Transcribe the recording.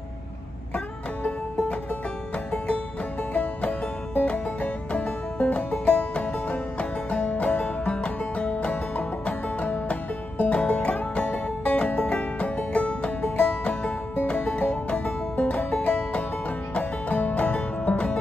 (no speech)